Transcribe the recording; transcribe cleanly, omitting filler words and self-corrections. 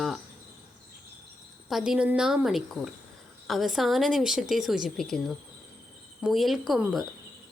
11-ാം മണിക്കൂർ അവസാന നിമിഷത്തെ സൂചിപ്പിക്കുന്നു. മുയൽക്കൊമ്പ്.